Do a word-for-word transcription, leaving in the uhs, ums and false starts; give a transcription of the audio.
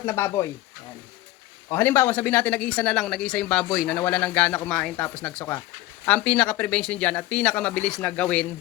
Na baboy. Yan. O halimbawa, sabihin natin nag-iisa na lang, nag-iisa yung baboy na nawala ng gana kumain tapos nagsuka. Ang pinaka-prevention dyan at pinaka-mabilis na gawin.